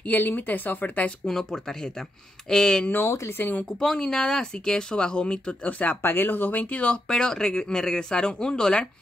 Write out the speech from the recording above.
Y el límite de esa oferta es uno por tarjeta. No utilicé ningún cupón ni nada, así que eso bajó mi, o sea, pagué los 2.22, pero me regresaron $1.